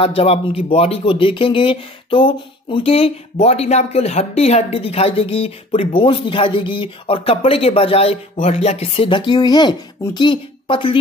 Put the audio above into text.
जब आप उनकी बॉडी को देखेंगे तो उनके बॉडी में आपको केवल हड्डी हड्डी दिखाई देगी, पूरी बोन्स दिखाई देगी, और कपड़े के बजाय वो हड्डियां किससे ढकी हुई हैं, उनकी पतली।